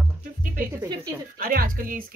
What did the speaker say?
50 pages. 50 pages का। अरे, आजकल ये इसके।